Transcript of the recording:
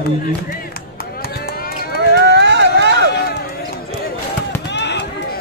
Ini.